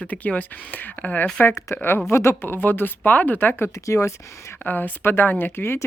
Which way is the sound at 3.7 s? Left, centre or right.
Left.